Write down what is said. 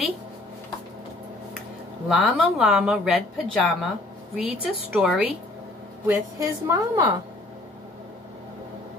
Llama Llama Red Pajama reads a story with his mama.